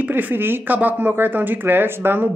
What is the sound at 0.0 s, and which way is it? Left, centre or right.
Speech, right.